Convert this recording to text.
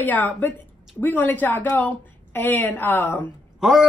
Y'all, but we're gonna let y'all go and.